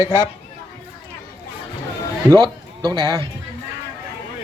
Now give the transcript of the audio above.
ครับ รถตรงไหน